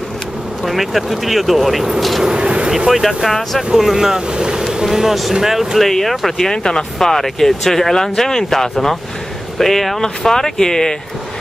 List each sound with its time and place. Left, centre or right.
0.7 s speech: centre
2.3 s speech: right
2.9 s speech: centre
4.3 s boat: right
4.8 s speech: centre
5.8 s speech: centre
6.5 s speech: left
7.0 s speech: centre